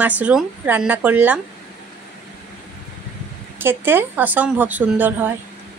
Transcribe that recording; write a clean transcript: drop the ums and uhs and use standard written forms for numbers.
Mushroom রান্না করলাম, খেতে অসম্ভব সুন্দর হয়।